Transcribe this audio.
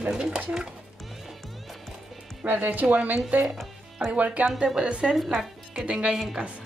La leche. La leche igualmente, al igual que antes, puede ser la que tengáis en casa.